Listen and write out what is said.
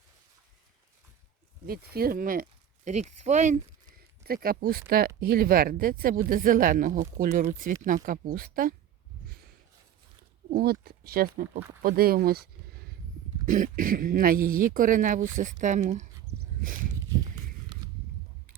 Від фірми Ріксвайн. Це капуста Гільверде. Це буде зеленого кольору цвітна капуста. От, зараз ми подивимось на її кореневу систему.